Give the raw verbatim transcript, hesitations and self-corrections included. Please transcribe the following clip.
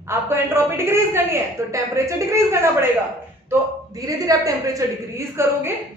आपको entropy decrease करनी है तो टेम्परेचर डिक्रीज करना पड़ेगा। तो धीरे धीरे आप टेम्परेचर डिक्रीज करोगे।